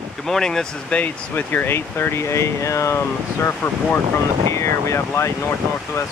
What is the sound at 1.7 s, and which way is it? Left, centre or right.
Speech, left.